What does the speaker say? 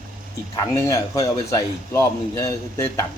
อีกถังนึงอ่ะค่อยเอาไปใส่อีกรอบนึงจะได้ตัก